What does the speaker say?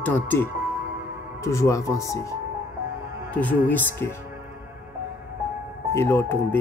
Tante, toujou avanse, toujou riske. E lè w tonbe.